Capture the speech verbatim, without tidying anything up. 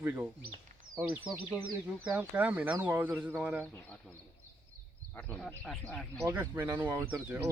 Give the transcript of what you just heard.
વીઘો. હવે વિશ્વાસ તો એક વીઘો કયા કયા મહિનાનું વાવેતર છે તમારે? ઓગસ્ટ મહિનાનું વાવેતર છે.